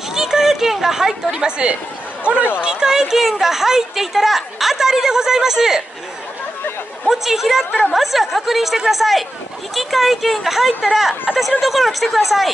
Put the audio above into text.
引換券が入っております。この引換券が入っていたら当たりでございます。餅拾ったらまずは確認してください。引換券が入ったら私のところに来てください。